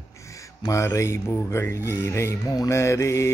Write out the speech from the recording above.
மறைபுகழ் இறை முனரே.